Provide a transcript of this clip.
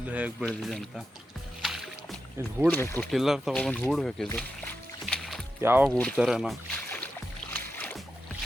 ಇದು ಹೇಗೆ ಬೆಳೆದಿದೆ ಅಂತ. ಇದು ಹೂಡಬೇಕು, ಟಿಲ್ಲರ್ ತೊಗೊಬಂದು ಹೂಡ್ಬೇಕು. ಇದು ಯಾವಾಗ ಹೂಡ್ತಾರೇನೋ.